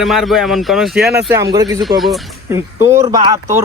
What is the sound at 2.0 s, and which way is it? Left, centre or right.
Speech, centre.